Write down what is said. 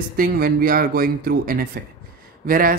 Thing when we are going through NFA. Whereas